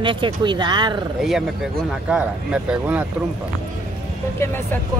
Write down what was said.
Tienes que cuidar. Ella me pegó en la cara, me pegó en la trompa. Porque me sacó.